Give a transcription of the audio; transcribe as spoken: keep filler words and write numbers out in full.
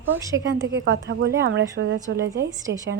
তারপর সেখান থেকে কথা বলে আমরা সোজা চলে যাই স্টেশন।